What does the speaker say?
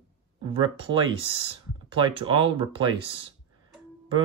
Replace. Apply to all, replace. Boom.